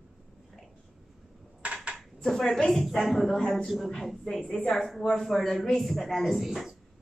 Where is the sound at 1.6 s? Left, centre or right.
Right.